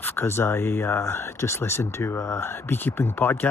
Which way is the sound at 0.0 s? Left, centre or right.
Left.